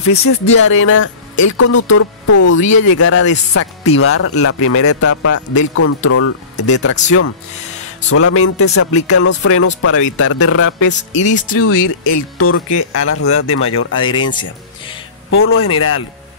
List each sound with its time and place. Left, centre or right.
0.1 s a man's voice: left
8.1 s a man's voice: left
11.2 s speech: left
11.5 s a man's voice: left
13.9 s speech: centre
15.2 s a man's voice: left